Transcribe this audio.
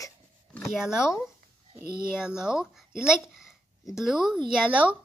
Yellow, yellow. You like blue, yellow,